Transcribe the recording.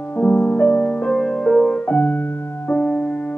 (no speech)